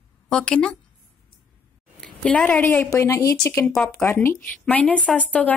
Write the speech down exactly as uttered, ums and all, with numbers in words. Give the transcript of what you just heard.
ఓకేనా? ఇలా రెడీ అయిపోయిన ఈ చికెన్ పాప్కార్న్ని మైనస్ సాస్తో.